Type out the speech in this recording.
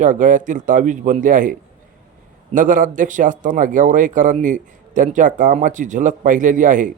गळ्यातील तावीज बनले आहे. नगराध्यक्ष असताना गेवराईकरांनी त्यांच्या कामाची झलक पाहिलेली आहे.